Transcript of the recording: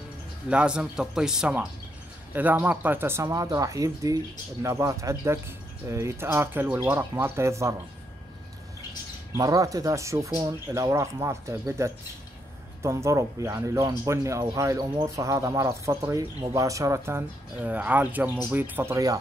لازم تعطيه السماد. إذا ما أعطيته سماد راح يبدي النبات عندك يتآكل والورق مالته يتضرر. مرات إذا تشوفون الأوراق مالته بدت تنضرب، يعني لون بني أو هاي الأمور، فهذا مرض فطري، مباشرة عالجه مبيد فطريات.